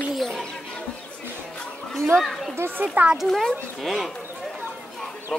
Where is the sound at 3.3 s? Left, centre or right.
Centre.